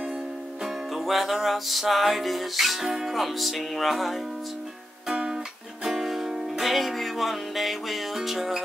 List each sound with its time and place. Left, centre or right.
0.9 s music: centre
5.1 s music: centre
5.9 s music: centre